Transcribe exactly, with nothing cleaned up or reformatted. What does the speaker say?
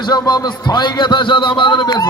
Eshonbomiz toyga tashladi, omadini bersin.